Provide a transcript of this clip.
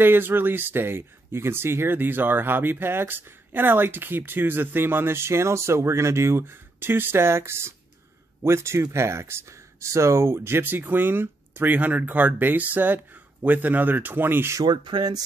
Today is release day. You can see here, these are hobby packs, and I like to keep twos a theme on this channel, so we're going to do two stacks with two packs. So, Gipsy Queen, 300 card base set with another 20 short prints.